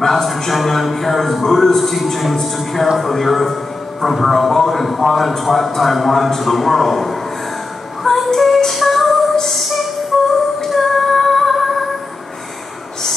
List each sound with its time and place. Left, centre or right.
0.0 s a man's voice: centre
8.0 s music: centre
9.4 s a sound: centre
10.1 s humming: centre
10.6 s music: centre